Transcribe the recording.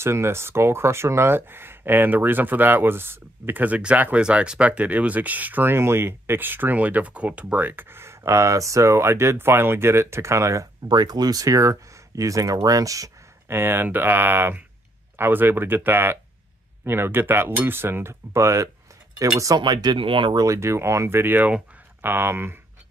In this Skullcrusher nut, and the reason for that was because exactly as I expected, it was extremely, extremely difficult to break. So I did finally get it to kind of break loose here using a wrench, and I was able to get that, you know, get that loosened, but it was something I didn't want to really do on video.